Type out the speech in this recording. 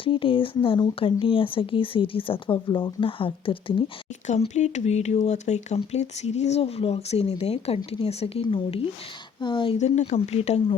3 days ನಾನು continuous ಆಗಿ series ಅಥವಾ ವ್ಲಾಗ್ನ ಹಾಕ್ತಿರ್ತೀನಿ. ಈ ಕಂಪ್ಲೀಟ್ ವೀಡಿಯೋ ಅಥವಾ ಈ complete series of vlogs ಏನಿದೆ, ಕಂಟಿನ್ಯೂಸ್ ಆಗಿ ನೋಡಿ. ಇದನ್ನು ಕಂಪ್ಲೀಟಾಗಿ ನೋಡಿ.